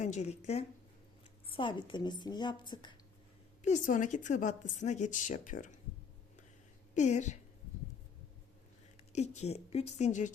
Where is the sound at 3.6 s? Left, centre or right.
Left.